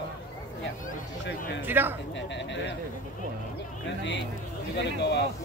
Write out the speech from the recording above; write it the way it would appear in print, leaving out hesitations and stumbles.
See that? You gotta go out.